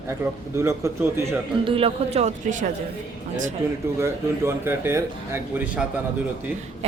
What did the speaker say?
2,34,000 টাকা। 2,34,000। আচ্ছা। 22, 21 ক্যারেটের 1 ভরি 7 আনা 2 রতি।